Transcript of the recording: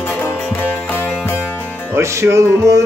Aşılmadı.